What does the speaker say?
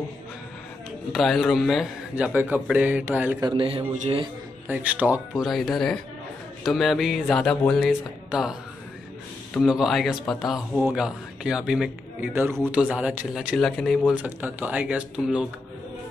Trial room में, जहाँ पे कपड़े ट्रायल करने हैं मुझे, लाइक स्टॉक पूरा इधर है। तो मैं अभी ज़्यादा बोल नहीं सकता, तुम लोगों को I guess पता होगा कि अभी मैं इधर हूँ तो ज़्यादा चिल्ला चिल्ला के नहीं बोल सकता। तो I guess तुम लोग।